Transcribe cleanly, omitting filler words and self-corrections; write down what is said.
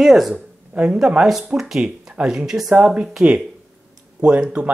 Peso. Ainda mais porque a gente sabe que quanto